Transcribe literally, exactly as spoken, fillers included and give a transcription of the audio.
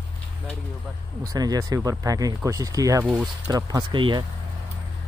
बैठ गई ऊपर। उसने जैसे ऊपर फेंकने की कोशिश की है, वो उस तरफ फंस गई है।